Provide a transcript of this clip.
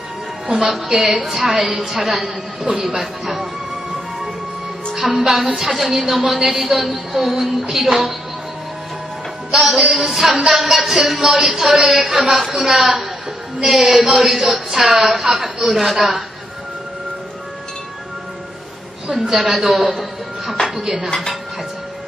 고맙게 잘 자란 보리밭아, 간밤 자정이 넘어 내리던 고운 비로 너는 삼단 같은 머리털을 감았구나. 내 머리조차 가뿐하다. 혼자라도 가쁘게나 가자.